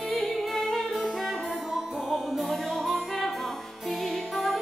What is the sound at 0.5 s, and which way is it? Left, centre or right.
Music, centre.